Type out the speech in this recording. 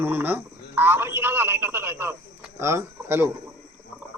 म्हणून. हा. आवाज येईना झालाय, कसं काय? हा, हॅलो.